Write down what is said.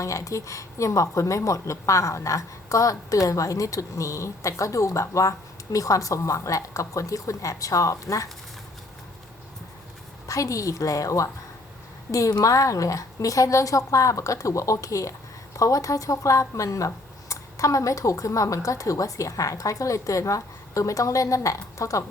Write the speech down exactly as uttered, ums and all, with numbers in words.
อย่างที่ยังบอกคุณไม่หมดหรือเปล่านะ ก็เตือนไว้ในจุดนี้ แต่ก็ดูแบบว่ามีความสมหวังแหละกับคนที่คุณแอบชอบนะ ไพ่ดีอีกแล้วอะ ดีมากเลย มีแค่เรื่องโชคลาภก็ถือว่าโอเคอะเพราะว่าถ้าโชคลาภมันแบบ ถ้ามันไม่ถูกขึ้นมามันก็ถือว่าเสียหายไพ่ก็เลยเตือนว่าเออไม่ต้องเล่นนั่นแหละ เท่ากับ